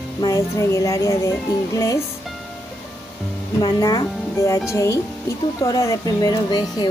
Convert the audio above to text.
Maestra en el área de inglés, Maná DHI y tutora de primero BG.